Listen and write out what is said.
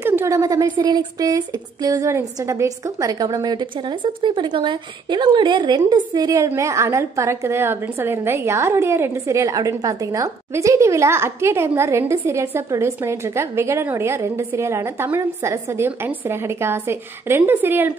Welcome to நம்ம Tamil serial express. Exclusive and instant அப்டேட்ஸ்க்கு மறக்காம நம்ம யூடியூப் சேனலை சப்ஸ்கிரைப் பண்ணிக்கோங்க. இவங்களுடைய ரெண்டு சீரியலுமே அனல் பறக்குது அப்படின்னு சொல்லியிருந்தேன். யாருடைய ரெண்டு சீரியல் அப்படின்னு பார்த்தீங்கன்னா, விஜய் டிவில அட் டைம்ல ரெண்டு சீரியல்ஸை ப்ரொடியூஸ் பண்ணிட்டு இருக்க விகடனுடைய ரெண்டு சீரியலான தமிழும் சரஸ்வதியும் அண்ட் சிறகடிக்க ஆசை ரெண்டு சீரியல்.